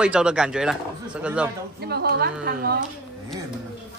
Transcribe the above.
贵州的感觉了，这个肉。你们喝碗汤哦。